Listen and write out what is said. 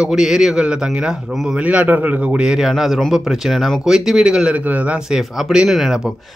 கூடிய ஏரியாக்களில் தங்கினா ரொம்ப வெளிநாட்டவர்கள் இருக்கக்கூடிய ஏரியானா அது ரொம்ப பிரச்சனை, நம்ம குவைத்தி வீடுகளில் இருக்கிறது தான் சேஃப் அப்படின்னு நினைப்போம்.